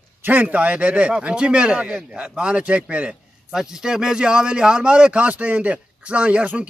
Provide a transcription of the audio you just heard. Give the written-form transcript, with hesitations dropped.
Չեն տա, դե, ինչի մեր բանը չեք բերել։ Բայց այստեղ մեզի ավելի հարմար է, քան թե այնտեղ 20-30։